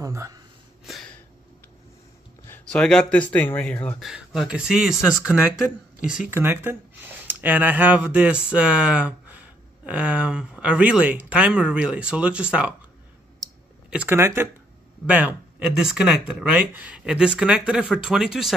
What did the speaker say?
Hold on. So I got this thing right here. Look, you see it says connected. You see connected? And I have this a relay, timer relay. So look just out. It's connected. Bam. It disconnected it, right? It disconnected it for 22 seconds.